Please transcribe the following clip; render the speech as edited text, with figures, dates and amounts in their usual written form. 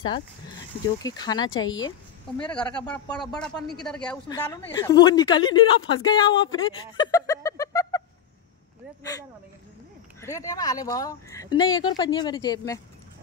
साग जो कि खाना चाहिए। तो मेरे घर का बड़ा बड़ा बड़ा पन्नी किधर गया, उसमें डालो ना ये सब। वो निकल ही नहीं रहा, फंस गया वहाँ पे। रेट हाले भयो। नहीं, एक और पन्नी है मेरी जेब में।